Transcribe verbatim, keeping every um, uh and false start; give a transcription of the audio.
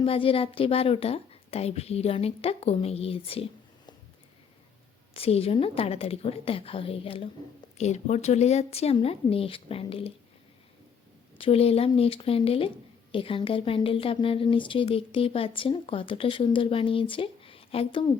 বাজে রাত্রি বারোটা, তাই ভিড় অনেকটা কমে গিয়েছে, সেই জন্য তাড়াতাড়ি করে দেখা হয়ে গেল। এরপর চলে যাচ্ছি আমরা নেক্সট প্যান্ডেলে। চলে এলাম নেক্সট প্যান্ডেলে। এখানকার প্যান্ডেলটা আপনারা নিশ্চয়ই দেখতেই পাচ্ছেন কতটা সুন্দর বানিয়েছে, একদম।